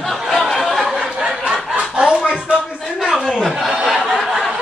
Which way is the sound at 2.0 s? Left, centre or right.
Centre.